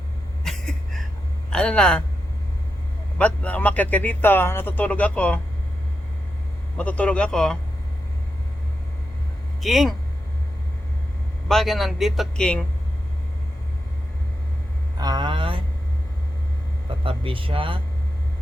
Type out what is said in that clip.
Ano na? Ba't umakyat ka dito? Natutulog ako. Matutulog ako. King! Bakit nandito, King? Ay, tatabi siya.